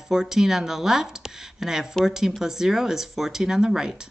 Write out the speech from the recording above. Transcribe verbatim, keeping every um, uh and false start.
fourteen on the left, and I have fourteen plus zero is fourteen on the right.